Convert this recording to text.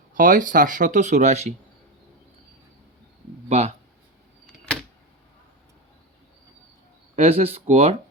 হয় 484 বা S square.